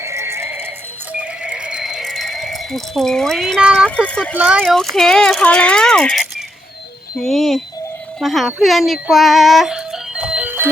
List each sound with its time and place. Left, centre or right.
0.0 s music: right
1.2 s neigh: right
1.8 s horse: centre
3.3 s speech: centre
3.8 s speech: left
4.6 s speech: centre
5.4 s speech: left
5.7 s speech: centre
7.2 s speech: centre
10.3 s music: right